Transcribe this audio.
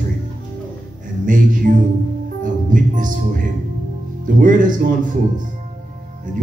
And make you a witness for him. The word has gone forth. And you